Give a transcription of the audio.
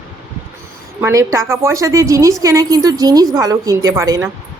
মানে টাকা পয়সা দিয়ে জিনিস কেনে, কিন্তু জিনিস ভালো কিনতে পারে না।